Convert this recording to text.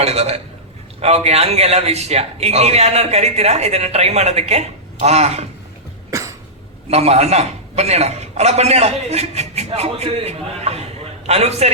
ಮಾಡಿದ್ದಾರೆ. ಓಕೆ, ಹಂಗೆಲ್ಲ ವಿಷಯ. ಈಗ ನೀವ್ ಯಾರನ್ನಾರು ಕರಿತೀರಾ ಇದನ್ನ ಟ್ರೈ ಮಾಡೋದಕ್ಕೆ? ನಮ್ಮ ಅಣ್ಣ, ಬನ್ನಿ ಅಣ್ಣ, ಅಣ್ಣ ಬನ್ನಿ ಅಣ್ಣ. ಅನೂಪ್ ಸರ್.